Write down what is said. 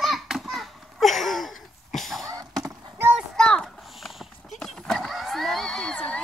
No, stop. Did you? These metal things are.